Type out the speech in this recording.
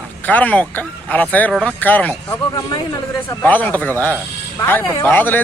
కారణం ఒక్క అలా తయారవడానికి కారణం ఒక్కొక్క అమ్మాయికి నలుగురేసి బాధ ఉంటది కదా. ఇప్పుడు బాధ.